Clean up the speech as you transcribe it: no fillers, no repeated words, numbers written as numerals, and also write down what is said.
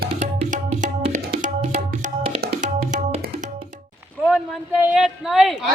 कोण म्हणते येत नाही?